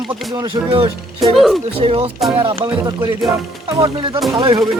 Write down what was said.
দাম্পত্য জীবনে সুখী হোস, সেই ব্যবস্থা আমি আর আব্বা মিলে তোর করে দিলাম। আমার মিলে তোর ভালোই হবে।